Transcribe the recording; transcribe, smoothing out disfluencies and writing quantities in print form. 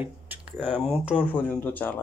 Motor পর্যন্ত চালায়।